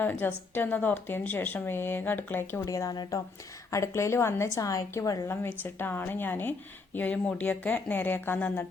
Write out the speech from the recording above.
Just ഒന്ന് തോർത്തിയതിന് ശേഷം വേഗം അടുക്കളയ്ക്ക് ഓടിയതാണ് കേട്ടോ. അടുക്കളയിൽ വന്ന് ചായക്ക് വെള്ളം വെച്ചിട്ടാണ് ഞാൻ ഈ ഒരു മുടിയൊക്കെ നേരെയാക്കാൻ നിന്നിട്ട്.